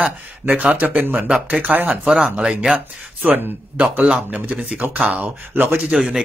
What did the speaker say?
นะครับจะเป็นเหมือนแบบคล้ายๆอาหารฝรั่งอะไรอย่างเงี้ยส่วนดอกกระหล่ำเนี่ยมันจะเป็นสีขาวๆเราก็จะเจออยู่ใน